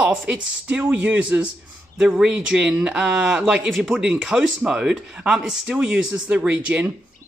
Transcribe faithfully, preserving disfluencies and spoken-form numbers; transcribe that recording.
Off, it still uses the regen, uh, like if you put it in coast mode, um, it still uses the regen.